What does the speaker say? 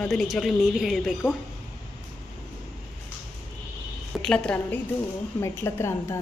ಅದು ನಿಜವಾಗ್ಲೂ ನೀವು ಹೇಳಬೇಕು. ಮೆಟ್ಲತ್ರ ನೋಡಿ, ಇದು ಮೆಟ್ಲತ್ರ ಅಂತ.